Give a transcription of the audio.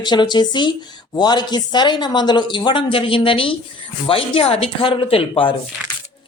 పరీక్షలు చేసి వారికి సరైన మందులు ఇవ్వడం జరిగిందని వైద్య అధికారులు తెలిపారు.